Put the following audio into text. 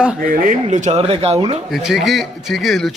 Miguelín, luchador de K1. Y Chiqui es luchador.